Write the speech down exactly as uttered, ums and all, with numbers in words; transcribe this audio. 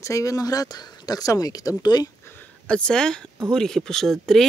Цей виноград, так само, як і там той. А це горіхи пішли. Три.